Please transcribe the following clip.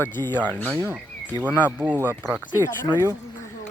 Діяльною і вона була практичною.